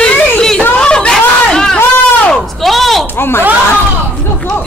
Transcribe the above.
3, 2, 1, go! Let's go! Oh my God. Go, go.